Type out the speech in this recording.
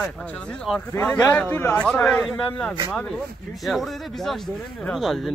Siz arka Benim her türlü aşağıya inmem lazım abi. Ya. Orada da biz açtık. Bu da dedim.